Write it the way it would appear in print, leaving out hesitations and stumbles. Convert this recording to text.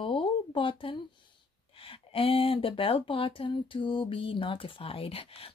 Button and the bell button to be notified.